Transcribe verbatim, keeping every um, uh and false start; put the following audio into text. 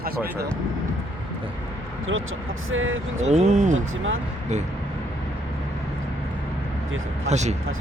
좋아요, 좋아요. 네. 그렇죠. 박세훈 선수 오. 붙었지만 네. 뒤에서 다시. 다시.